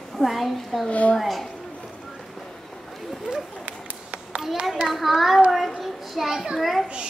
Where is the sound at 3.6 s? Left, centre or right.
Right.